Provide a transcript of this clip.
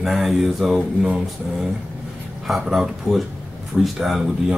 9 years old, you know what I'm saying? Hopping out the porch, freestyling with the young.